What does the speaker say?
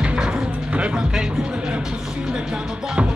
Okay.